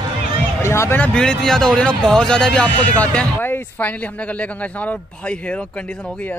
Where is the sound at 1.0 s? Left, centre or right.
Centre.